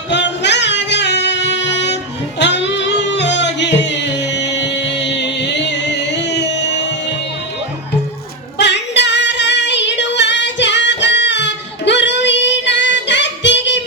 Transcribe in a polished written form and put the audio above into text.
ಬಂದಾಗ ಅಮ್ಮೋಗಿ. ಭಂಡಾರ ಇಡುವ ಜಾಗ ಗುರುವಿನ ಗದ್ದಿಗೆ.